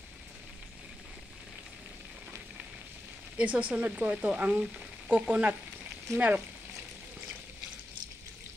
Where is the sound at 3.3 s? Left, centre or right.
Centre.